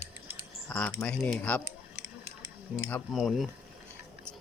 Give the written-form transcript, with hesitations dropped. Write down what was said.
อากไหมนี่ครับ นี่ครับหมุน